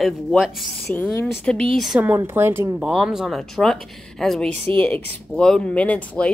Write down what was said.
Of what seems to be someone planting bombs on a truck as we see it explode minutes later.